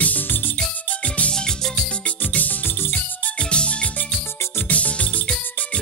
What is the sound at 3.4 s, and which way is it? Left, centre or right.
Music, centre.